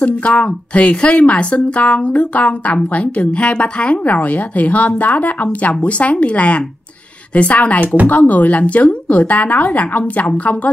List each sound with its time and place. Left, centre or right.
0.0 s speech: left
7.8 s speech: right
8.1 s speech: left